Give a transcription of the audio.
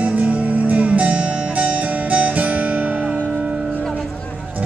(no speech)